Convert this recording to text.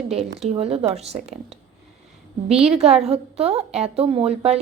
Del T হলো 10 second. বির গাঢ়ত্ব এত মোল পার।